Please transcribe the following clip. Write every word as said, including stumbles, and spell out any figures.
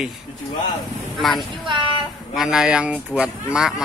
Dijual. Man- Dijual. Mana yang buat mak?